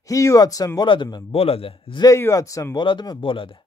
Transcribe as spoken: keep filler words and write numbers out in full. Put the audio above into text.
He you desam bo'ladimi? Bo'ladi. They you desam bo'ladimi? Bo'ladi.